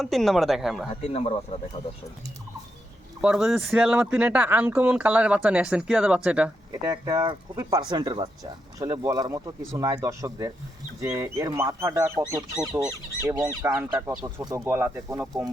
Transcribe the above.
3 নম্বরে দেখাই আমরা। হ্যাঁ, 3 নম্বর বাচ্চাটা দেখাও দর্শক। পরবর্তী সিরিয়াল নাম্বার 3 একটা আনকমন কালারের বাচ্চা নিয়ে আসছেন, কি জাতের বাচ্চা এটা? এটা একটা খুবই পার্সেন্টের বাচ্চা, আসলে বলার মতো কিছু নাই দর্শকদের যে এর মাথাটা কত ছোট এবং কানটা কত ছোট, গলাতে কোনো কম।